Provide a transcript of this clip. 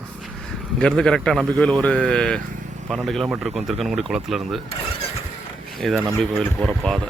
இங்கேருந்து கரெக்டாக நம்பி கோயில் ஒரு 12 கிலோமீட்டர் இருக்கும் திருக்கண்ணங்குடி குளத்துலேருந்து. இதான் நம்பி கோயில் போகிற பாதை.